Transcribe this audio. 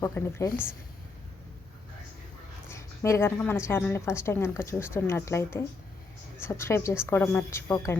మర్చిపోకండి ఫ్రెండ్స్. మీరు కనుక మన ఛానల్ని ఫస్ట్ టైం కనుక చూస్తున్నట్లయితే సబ్స్క్రైబ్ చేసుకోవడం మర్చిపోకండి.